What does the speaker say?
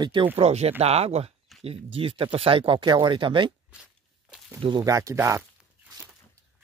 E tem o projeto da água, que diz que tá para sair qualquer hora aí também. Do lugar aqui da.